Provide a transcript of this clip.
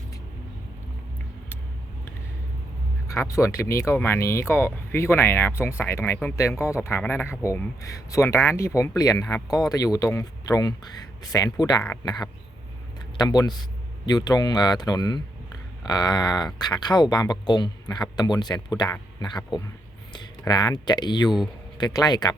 ครับส่วนคลิปนี้ก็ประมาณนี้ก็พี่ๆคนไหนนะครับสงสัยตรงไหนเพิ่มเติมก็สอบถามมาได้นะครับผมส่วนร้านที่ผมเปลี่ยนครับก็จะอยู่ตรงแสนภูดาษนะครับ ตำบล อยู่ตรงถนน ขาเข้าบางปะกงนะครับตำบลแสนภูดาษนะครับผม ร้านจะอยู่ใกล้ๆกับ